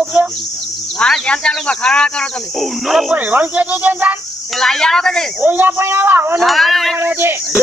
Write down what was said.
મારા ધ્યાન ચાલુ બખાડા કરો તમે. અરે પણ એવાન કહેતો છે ને તાન. તે લાઈ આવો કે કોઈ ના પૈણાવા, આવો ના. છે.